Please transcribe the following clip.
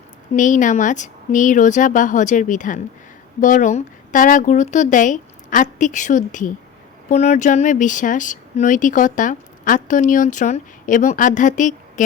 নেই নামাজ, নেই রোজা বা হজের বিধান। বরং তারা গুরুত্ব দেয় আত্মিক শুদ্ধি, পুনর্জন্মে বিশ্বাস, নৈতিকতা, আত্মনিয়ন্ত্রণ এবং আধ্যাত্মিক।